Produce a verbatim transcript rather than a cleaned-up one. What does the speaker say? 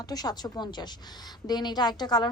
মাত্র সাতশো পঞ্চাশ। দেন এটা একটা কালার।